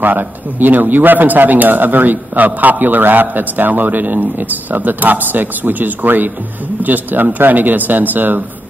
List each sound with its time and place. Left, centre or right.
0.0 s a man's voice: right